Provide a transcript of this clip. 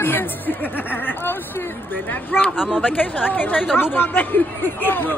Oh shit. You better not drop. I'm on vacation. I can't change no boo-boo.